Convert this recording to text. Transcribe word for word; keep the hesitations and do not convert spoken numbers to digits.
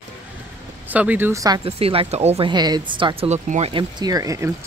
So we do start to see like the overheads start to look more emptier and emptier.